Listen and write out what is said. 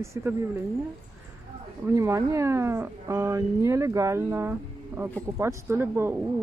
Висит объявление. Внимание, нелегально покупать что-либо у